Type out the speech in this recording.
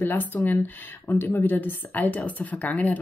Belastungen und immer wieder das Alte aus der Vergangenheit,